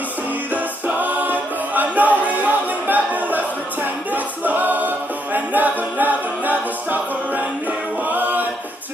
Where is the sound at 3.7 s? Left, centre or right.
Right.